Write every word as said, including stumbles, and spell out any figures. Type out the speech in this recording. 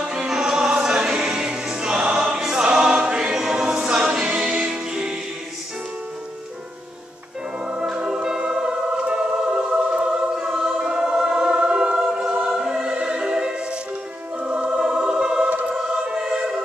Lacrimas alictis, flammis lacrimus alictis.